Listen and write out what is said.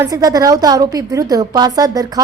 માનસિકતા ધરાવતા આરોપી વિરુદ્ધ પાસા દરખાસ્ત.